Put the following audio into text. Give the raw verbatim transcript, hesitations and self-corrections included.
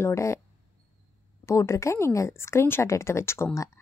போட்டிருக்கேன், நீங்கள் ஸ்க்ரீன்ஷாட் எடுத்து வச்சுக்கோங்க.